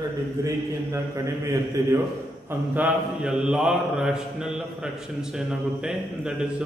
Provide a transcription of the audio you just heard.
ಡಿಗ್ರಿಗಿಂತ ಕಡಿಮೆ ಇರ್ತಿದೆಯೋ ಅಂಥ ಎಲ್ಲ ರ್ಯಾಷನಲ್ ಫ್ರಾಕ್ಷನ್ಸ್ ಏನಾಗುತ್ತೆ? That is.